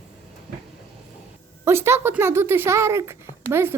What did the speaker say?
Ось так от надути шарик без.